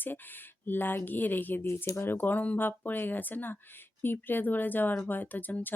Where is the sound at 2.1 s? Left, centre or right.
Left.